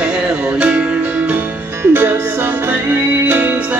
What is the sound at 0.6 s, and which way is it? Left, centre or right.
Music, centre.